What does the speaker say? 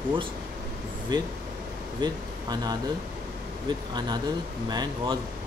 Force with another man was.